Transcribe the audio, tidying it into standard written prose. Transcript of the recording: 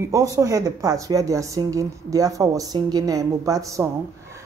You also heard the parts where they are singing, the Alpha was singing a Mohbad song.